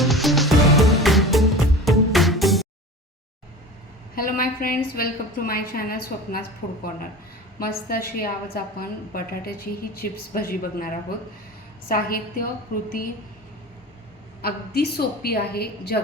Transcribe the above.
Hello my friends, welcome to my channel Swapna's Food Corner. मस्त अशी आज आपण बटाट्याची ही चिप्स भजी बघणार आहोत. साहित्य, कृती अगदी सोपी आहे.